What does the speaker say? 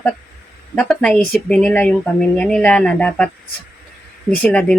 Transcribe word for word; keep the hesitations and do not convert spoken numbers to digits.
Dapat, dapat naisip din nila yung pamilya nila na dapat hindi sila din.